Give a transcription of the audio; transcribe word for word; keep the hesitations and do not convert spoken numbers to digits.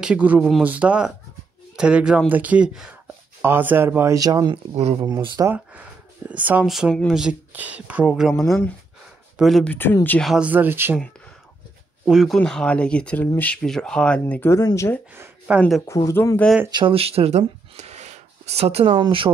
Grubumuzda, Telegram'daki Azerbaycan grubumuzda Samsung Müzik programının böyle bütün cihazlar için uygun hale getirilmiş bir halini görünce ben de kurdum ve çalıştırdım. Satın almış.